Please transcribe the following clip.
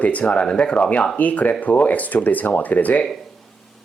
대칭하라는데 그러면 이 그래프 x축으로 대칭하면 어떻게 되지?